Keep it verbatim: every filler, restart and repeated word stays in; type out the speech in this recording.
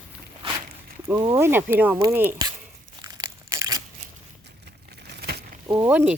โอ้ยเนี่ยพี่น้องมื้อนี้ โอ้ยนี่